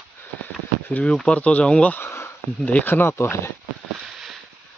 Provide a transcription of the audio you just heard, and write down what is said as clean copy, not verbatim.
फिर भी ऊपर तो जाऊंगा, देखना तो है।